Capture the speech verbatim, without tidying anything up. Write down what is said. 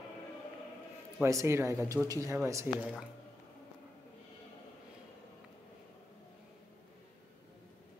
वैसे ही रहेगा, जो चीज़ है वैसे ही रहेगा।